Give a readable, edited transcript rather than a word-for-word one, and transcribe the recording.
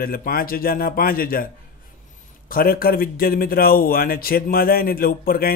એટલે 5000ના 5000. ખરેખર વિદ્યાર્થી મિત્ર, આવું અને છેદમાં જાય ને એટલે ઉપર કાંઈ.